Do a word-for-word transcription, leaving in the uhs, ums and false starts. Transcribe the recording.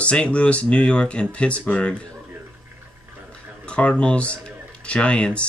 Saint Louis, New York, and Pittsburgh. Cardinals, Giants,